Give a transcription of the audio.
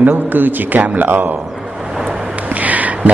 នោះគឺជាកម្មល្អ។